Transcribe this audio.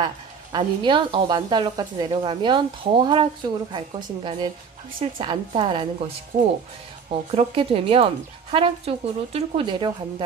아니면 1만 달러까지 내려가면 더 하락 쪽으로 갈 것인가는 확실치 않다라는 것이고, 그렇게 되면 하락 쪽으로 뚫고 내려간다.